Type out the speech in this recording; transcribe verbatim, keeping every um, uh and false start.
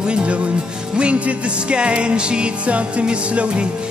Window and winked at the sky, and she talked to me slowly.